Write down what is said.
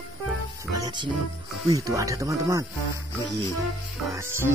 Coba lihat sini. Wih, itu ada teman-teman. Wih, masih.